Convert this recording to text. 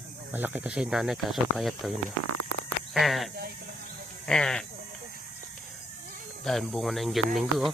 Malaki kasi nanay kaso payat to yun. Oh. Dahil bunga na Indian mango oh.